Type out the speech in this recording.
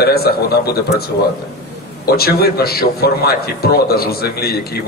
Інтересах вона буде працювати. Очевидно, що в форматі продажу землі, який